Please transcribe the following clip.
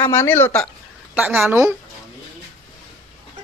Amane lho tak nganu.